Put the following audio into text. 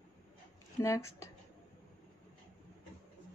Next.